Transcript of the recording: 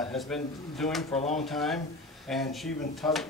Has been doing for a long time, and she even taught.